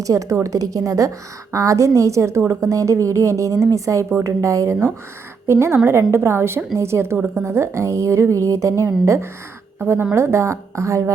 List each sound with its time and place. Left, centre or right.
0.0 s a woman's voice: right
9.8 s a woman's voice: right